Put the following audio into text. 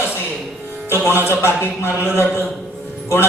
असेल तर कोणाचं पाकिट मारलं जातं, कोणा.